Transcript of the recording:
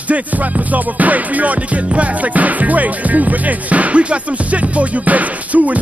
Dicks rappers are afraid we hard to get past like sixth grade. Move an inch, we got some shit for you, bitch. Two and